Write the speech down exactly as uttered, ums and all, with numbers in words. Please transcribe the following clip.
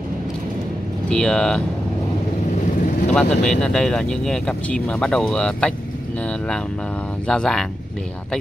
Thì uh, các bạn thân mến, là đây là những cặp chim mà bắt đầu tách làm ra ràng để tách.